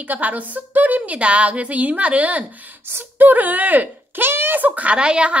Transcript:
바로 숫돌입니다. 그래서 이 말은 숫돌을 계속 갈아야.